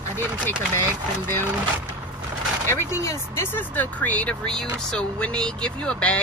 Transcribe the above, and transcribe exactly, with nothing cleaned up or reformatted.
I didn't take a bag from them. Everything is, this is the Creative Reuse. So when they give you a bag,